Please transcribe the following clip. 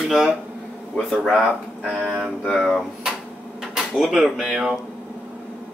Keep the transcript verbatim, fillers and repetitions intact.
Tuna with a wrap and um, a little bit of mayo.